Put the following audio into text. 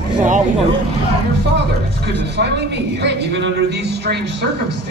Your father. It's good to finally meet you, even under these strange circumstances.